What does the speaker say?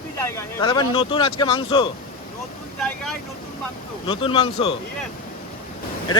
তাহলে আবার নতুন আজকে মাংস, নতুন জায়গায় নতুন মাংস, নতুন মাংস। এটা।